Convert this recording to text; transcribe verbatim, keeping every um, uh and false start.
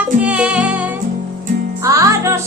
আর।